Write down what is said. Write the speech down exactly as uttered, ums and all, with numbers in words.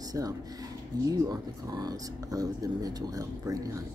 Yourself. You are the cause of the mental health breakdown.